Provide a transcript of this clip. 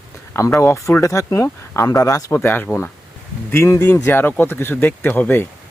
আমরা অফ রোডে থাকবো, আমরা রাজপথে আসবো না। দিন দিন যে আরও কত কিছু দেখতে হবে।